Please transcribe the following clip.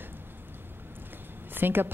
Think a